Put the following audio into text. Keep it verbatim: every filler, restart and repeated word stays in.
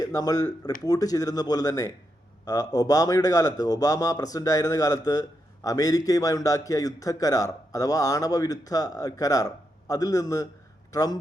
നമ്മൾ റിപ്പോർട്ട് ചെയ്തിരുന്ന പോലെ തന്നെ ഒബാമയുടെ കാലത്ത്, ഒബാമ പ്രസിഡന്റായിരുന്ന കാലത്ത് അമേരിക്കയുമായി ഉണ്ടാക്കിയ യുദ്ധക്കരാർ അഥവാ ആണവ വിരുദ്ധ കരാർ, അതിൽ നിന്ന് ട്രംപ്.